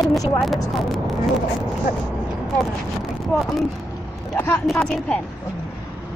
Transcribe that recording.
Machine, whatever it's called. Well, I can't see the pen.